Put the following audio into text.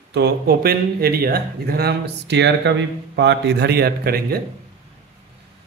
तो open area, इधर हम स्टेयर का भी पार्ट इधर ही ऐड करेंगे।